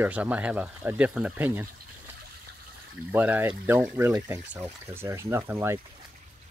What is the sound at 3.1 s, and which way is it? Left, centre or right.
Speech, centre.